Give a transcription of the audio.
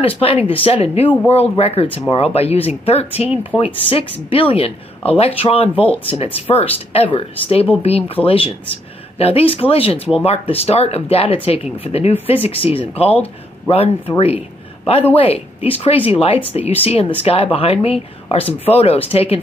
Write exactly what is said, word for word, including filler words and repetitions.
Is planning to set a new world record tomorrow by using thirteen point six billion electron volts in its first ever stable beam collisions. Now, these collisions will mark the start of data taking for the new physics season called Run three. By the way, these crazy lights that you see in the sky behind me are some photos taken